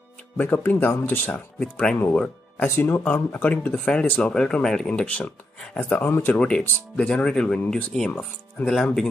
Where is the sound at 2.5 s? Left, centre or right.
Left.